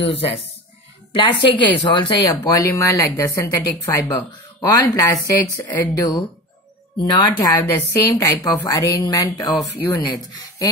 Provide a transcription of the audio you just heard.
Uses. Plastic is also a polymer like the synthetic fiber. All plastics do not have the same type of arrangement of units.